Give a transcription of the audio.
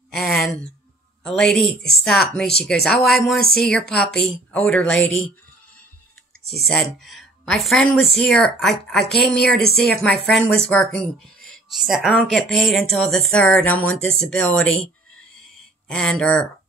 And a lady stopped me. She goes, "Oh, I want to see your puppy." Older lady. She said, "My friend was here. I came here to see if my friend was working." She said, "I don't get paid until the 3rd. I'm on disability." And her